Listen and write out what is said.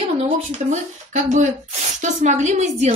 Но, в общем-то, мы как бы что смогли, мы сделали.